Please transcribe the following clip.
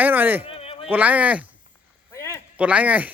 ให้หน่อยดิ กดไลค์ไง กดไลค์ไง